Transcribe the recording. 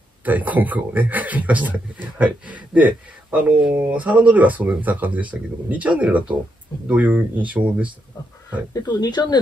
対コングをね、見ましたね。はい。で、サランドではそんな感じでしたけども、2チャンネルだとどういう印象でしたか？はい。 2チャンネ